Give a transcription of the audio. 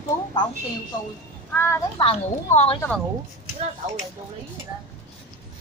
Xuống cậu kêu tôi à, thấy bà ngủ ngon cho bà ngủ, cái đó cậu là vô lý rồi đó.